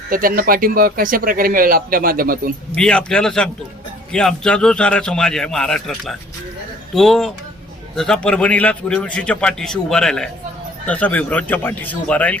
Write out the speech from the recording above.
तर त्यांना पाठिंबा कशा प्रकारे मिळेल आपल्या माध्यमातून? मी आपल्याला सांगतो की आमचा जो सारा समाज आहे महाराष्ट्रातला, तो जसा परभणीला सूर्यवंशीच्या पाठीशी उभा राहिला आहे तसा भीमरावच्या पाठीशी उभा राहील.